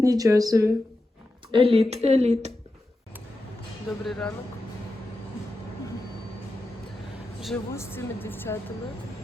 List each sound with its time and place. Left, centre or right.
0.0 s speech: centre
4.0 s speech: centre
7.4 s a woman's voice: centre